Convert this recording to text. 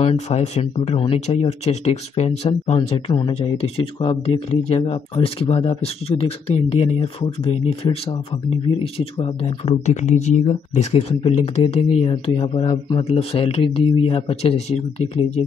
5 centimetre होनी चाहिए और chest expansion 5 centimetre होना चाहिए। तो इस चीज़ को आप देख लीजिएगा। और इसके बाद आप इस चीज़ को देख सकते हैं, Indian air force benefits of Agniveer, इस चीज़ को आप ध्यानपूर्वक देख लीजिएगा। डिस्क्रिप्शन पे लिंक दे देंगे या तो यहाँ पर आप मतलब सैलरी दी हुई है, आप अच्छे से इस चीज़ को देख लीजिएगा।